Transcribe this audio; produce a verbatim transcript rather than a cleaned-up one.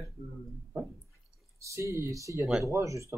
Ouais. Si, s'il y a Ouais. des droits, justement.